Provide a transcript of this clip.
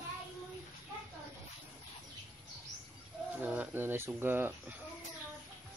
Na nanay suga.